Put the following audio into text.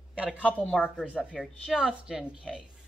Got a couple markers up here just in case.